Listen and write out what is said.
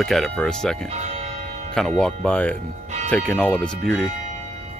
Look at it for a second. Kind of walk by it and take in all of its beauty.